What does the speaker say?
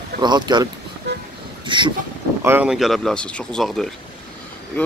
Rahat gəlib düşüb ayaqla gələ bilərsiniz. Çox uzaq deyil.